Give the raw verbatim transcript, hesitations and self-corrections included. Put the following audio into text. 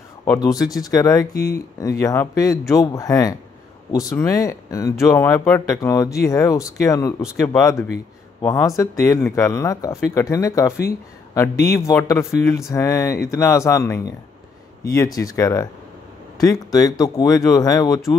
और दूसरी चीज़ कह रहा है कि यहाँ पे जो हैं उसमें जो हमारे पास टेक्नोलॉजी है उसके अनु उसके बाद भी वहाँ से तेल निकालना काफ़ी कठिन है, काफ़ी deep water fields हैं, इतना आसान नहीं है, ये चीज़ कह रहा है। ठीक, तो एक तो कुएं जो हैं वो चूज़।